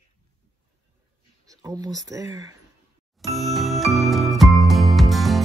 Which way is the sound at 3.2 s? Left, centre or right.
Centre.